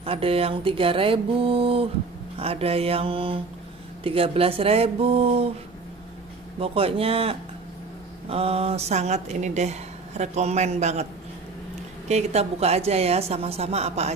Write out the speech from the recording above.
Ada yang 3.000, ada yang 13.000. Pokoknya sangat ini deh, rekomen banget. Oke, kita buka aja ya sama-sama apa.